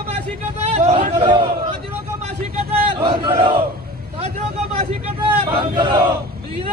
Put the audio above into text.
माशी कत्ल बंद करो। ताजरों का माशी कत्ल बंद करो। ताजरों का माशी कत्ल बंद करो।